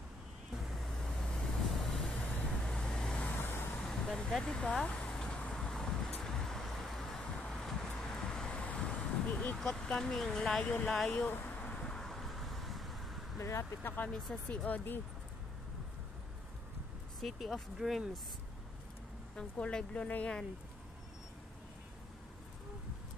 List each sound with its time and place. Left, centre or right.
0.7 s vehicle: centre
3.3 s vehicle: left
3.8 s vehicle: centre
9.6 s speech: centre
10.6 s speech: centre
11.4 s vehicle: centre
13.4 s speech: left
14.1 s speech: centre
17.2 s speech: centre
19.3 s speech: centre